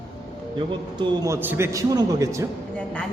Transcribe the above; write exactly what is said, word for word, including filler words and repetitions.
요것도 뭐 집에 키우는 거겠죠? 그냥.